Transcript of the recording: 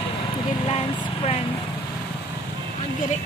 ఇది lands friend.